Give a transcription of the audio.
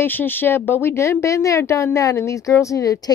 Relationship, but we didn't been there, done that, and these girls need to take